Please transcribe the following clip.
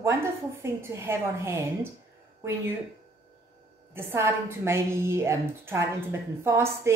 Wonderful thing to have on hand when you're deciding to maybe try an intermittent fasting.